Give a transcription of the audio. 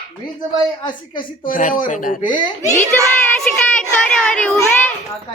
वीजबाई अशी कशी तोऱ्यावर उभी? वीजबाई अशी काय तोऱ्यावर उभे?